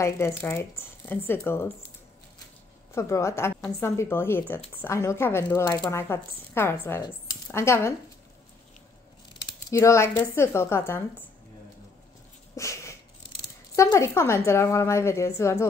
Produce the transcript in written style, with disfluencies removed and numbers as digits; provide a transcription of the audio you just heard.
Like this, right? In circles for broth, and some people hate it. I know Kevin don't like when I cut carrots like this. And Kevin, you don't like the circle cutting? Yeah, I don't. Somebody commented on one of my videos who told